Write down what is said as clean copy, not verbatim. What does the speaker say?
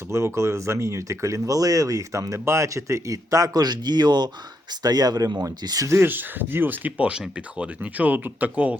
Особливо, коли ви замінюєте колінвали, ви їх там не бачите. І також Діо стає в ремонті. Сюди ж діовський поршень підходить. Нічого тут такого.